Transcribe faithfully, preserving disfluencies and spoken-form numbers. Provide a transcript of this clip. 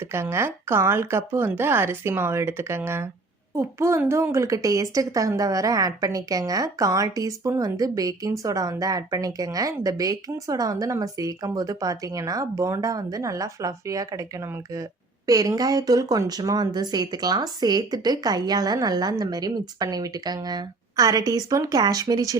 எடுத்துக்கோங்க. கால் கப்பு வந்து அரிசி மாவு எடுத்துக்கோங்க. உப்பு வந்து உங்களுக்கு டேஸ்ட்டுக்கு தகுந்தவாறு ஆட் பண்ணிக்கோங்க. கால் டீஸ்பூன் வந்து பேக்கிங் சோடா வந்து ஆட் பண்ணிக்கோங்க. இந்த பேக்கிங் சோடா வந்து நம்ம சேர்க்கும் போது பார்த்தீங்கன்னா போண்டா வந்து நல்லா ஃப்ளஃபியாக கிடைக்கும் நமக்கு. பெருங்காயத்தூள் கொஞ்சமாக வந்து சேர்த்துக்கலாம். சேர்த்துட்டு கையால் நல்லா இந்த மாதிரி மிக்ஸ் பண்ணி விட்டுக்கோங்க. அரை டீஸ்பூன் காஷ்மீரி சில்லி.